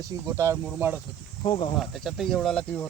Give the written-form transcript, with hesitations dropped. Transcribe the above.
अशी गोताळ मुरमाडच होती. हो का? हो. हा, त्याच्यातही एवढाला ती होत.